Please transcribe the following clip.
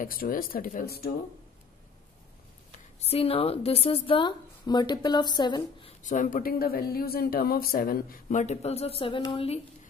X2 is 35. 2. See now, this is the multiple of 7. So I am putting the values in term of 7, multiples of 7 only.